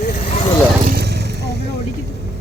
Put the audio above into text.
ഓടിക്കുന്നു.